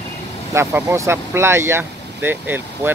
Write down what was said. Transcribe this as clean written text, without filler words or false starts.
La famosa playa de El Puerto.